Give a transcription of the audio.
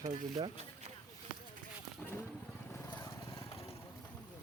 যেটা।